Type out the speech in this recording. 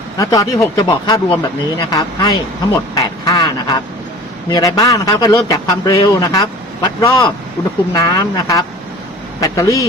หน้าจอที่ 6 จะบอกค่ารวมแบบนี้นะครับ ให้ทั้งหมด 8 ค่านะครับ มีอะไรบ้างนะครับ ก็เริ่มจากความเร็วนะครับ วัดรอบอุณหภูมิน้ำนะครับ แบตเตอรี่